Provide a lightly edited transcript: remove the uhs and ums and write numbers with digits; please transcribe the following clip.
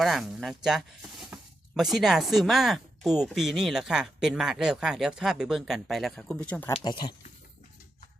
รั่งนะจ๊ะ บักซีดาซื้อมาปลูกปีนี้แหละค่ะ เป็นหมากแล้วค่ะ เดี๋ยวพาไปเบิ่งกันไปแล้วค่ะ คุณผู้ชมครับไปค่ะ